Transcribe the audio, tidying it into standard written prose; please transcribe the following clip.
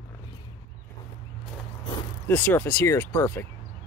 This surface here is perfect.